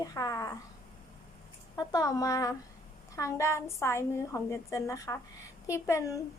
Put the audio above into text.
ค่ะ แล้วต่อมา ทางด้านซ้ายมือของเจนเจนนะคะ ที่เป็น